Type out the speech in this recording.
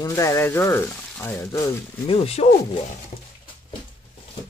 带在这儿呢，哎呀，这没有效果。